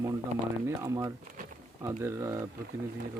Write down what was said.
মনটা মানেনি। আমাদের প্রতিনিধি।